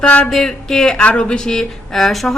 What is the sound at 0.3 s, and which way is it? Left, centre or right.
A woman's voice, centre.